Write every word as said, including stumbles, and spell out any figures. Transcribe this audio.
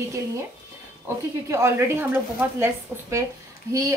के लिए। ओके, क्योंकि ऑलरेडी हम लोग बहुत लेस उस पर ही।